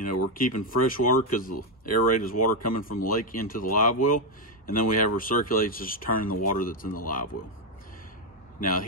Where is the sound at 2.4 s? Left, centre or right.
Left.